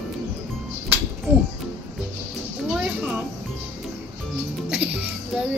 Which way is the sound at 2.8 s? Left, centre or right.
Centre.